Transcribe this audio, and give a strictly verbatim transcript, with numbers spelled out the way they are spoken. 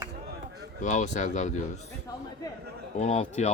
Bravo Serdar diyoruz. on altıya.